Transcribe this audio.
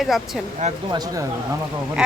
যাচ্ছেন। একদম 80 টাকা করে, ধামাকা অফার।